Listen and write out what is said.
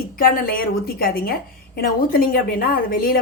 திக்கான லேயர் ஊற்றிக்காதீங்க. ஏன்னா ஊற்றுனீங்க அப்படின்னா அது வெளியில்.